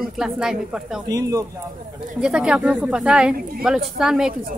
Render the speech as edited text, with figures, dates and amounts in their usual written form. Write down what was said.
Class 9 में पढ़ता हूँ। तीन लोग। जैसा कि आप लोगों को पता है, बलूचिस्तान में एक